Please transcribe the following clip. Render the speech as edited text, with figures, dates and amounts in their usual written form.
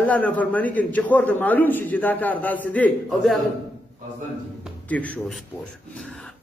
الله نافرمانی کوي چې خور ته معلوم شي چې دا کار داسې دی او بیا ټیک شو، اوس پوه شو.